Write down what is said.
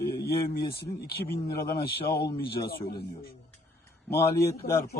Yevmiyesinin 2000 liradan aşağı olmayacağı söyleniyor. Maliyetler,